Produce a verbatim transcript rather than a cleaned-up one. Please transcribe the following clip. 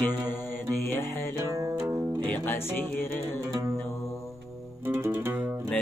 قاد يحلو يقاسير النوم.